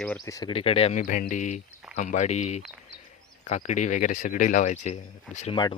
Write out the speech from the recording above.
वरती सगळीकडे आम्ही भेंडी, आंबाडी, काकडी वगैरे सगळे लावायचे. दुसरी माठ.